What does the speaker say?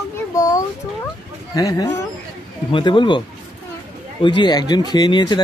হ্যাঁ হ্যাঁ, ঘুমাতে বলবো? ওই যে একজন খেয়ে নিয়েছে।